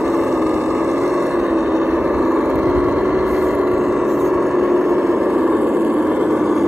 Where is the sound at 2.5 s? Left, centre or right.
Right.